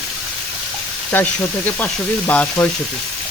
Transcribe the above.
400 থেকে 500 পিস বা 600 পিস।